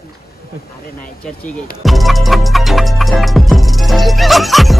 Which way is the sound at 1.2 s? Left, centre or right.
Centre.